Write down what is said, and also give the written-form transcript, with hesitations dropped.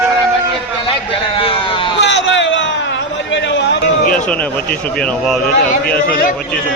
1125 રૂપિયાનો ભાવ છે, 1125.